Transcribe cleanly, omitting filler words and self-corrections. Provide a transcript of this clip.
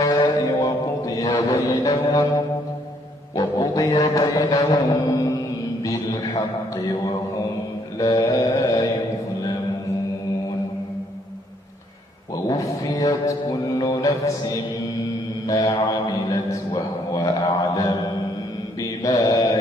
وقضي بينهم بالحق وهم لا يظلمون. ووفيت كل نفس ما عملت وهو أعلم بما.